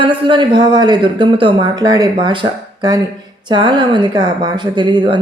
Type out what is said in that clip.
మనసులోని భావాలే దుర్గమ్మతో మాట్లాడే భాష. కానీ చాలామందికి ఆ భాష తెలియదు.